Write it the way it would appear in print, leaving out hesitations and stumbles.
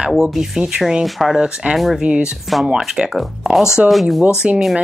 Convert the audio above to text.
I will be featuring products and reviews from WatchGecko. Also, you will see me